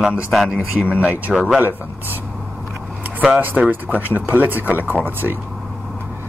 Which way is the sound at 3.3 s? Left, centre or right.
Right.